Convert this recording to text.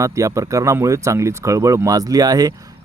या प्रकरणामुळे चांगलीच खळबळ माजली आहे.